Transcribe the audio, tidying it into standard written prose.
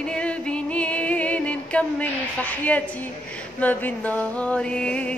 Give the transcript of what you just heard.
البنين نكمل في حياتي ما بين نهارين.